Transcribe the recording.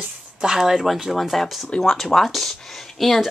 The highlighted ones are the ones I absolutely want to watch. And